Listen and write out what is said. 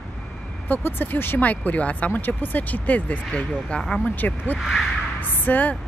Făcut să fiu și mai curioasă. Am început să citesc despre yoga, am început să